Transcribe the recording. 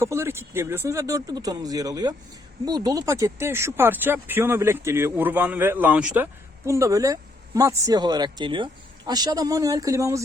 Kapıları kilitleyebiliyorsunuz ve dörtlü butonumuz yer alıyor. Bu dolu pakette şu parça Piano Black geliyor Urban ve Lounge'da. Bunda böyle mat siyah olarak geliyor. Aşağıda manuel klimamız.